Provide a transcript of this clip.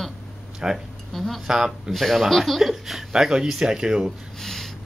係三唔識啊嘛，第一個意思係叫。